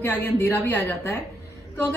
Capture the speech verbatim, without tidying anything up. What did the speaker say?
के आगे अंधेरा भी आ जाता है। तो अगर